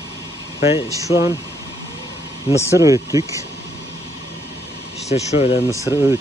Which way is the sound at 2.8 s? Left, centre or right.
Centre.